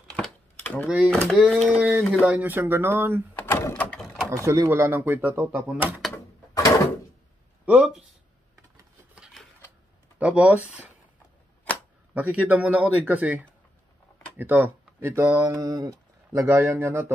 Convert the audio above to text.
Okay, and then hilahin nyo siyang ganon. Actually, wala nang kwenta to. Tapon na. Oops! Tapos, makikita mo na orig kasi itong lagayan niya na to.